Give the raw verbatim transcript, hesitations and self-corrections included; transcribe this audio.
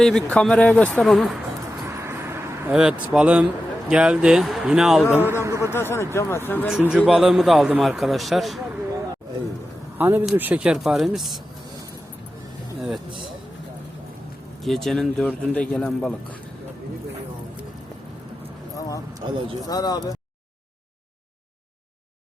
Bir kameraya göster onu. Evet, balığım geldi. Yine aldım. Üçüncü balığımı da aldım arkadaşlar. Hani bizim şekerparemiz? Evet. Gecenin dördünde gelen balık. Tamam. Alacı. Sar abi.